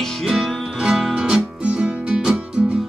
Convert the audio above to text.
Shoes.